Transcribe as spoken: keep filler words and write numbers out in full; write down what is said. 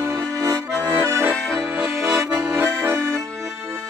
(no speech)